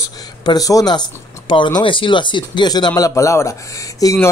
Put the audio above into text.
Personas, por no decirlo así, no quiero decir una mala palabra, ignorantes.